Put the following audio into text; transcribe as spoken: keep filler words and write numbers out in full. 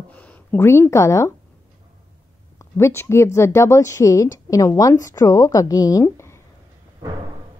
green color, which gives a double shade in a one stroke again.